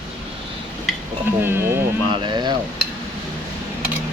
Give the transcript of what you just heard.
โอ้โห มาแล้ว